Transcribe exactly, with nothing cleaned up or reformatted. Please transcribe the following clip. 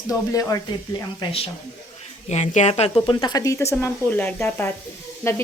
Doble or triple ang presyo. Yan. Kaya pag pupunta ka dito sa Mampulag, dapat nabili.